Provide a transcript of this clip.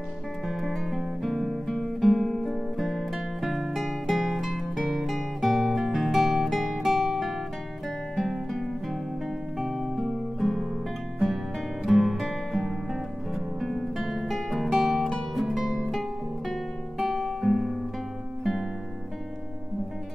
(no speech)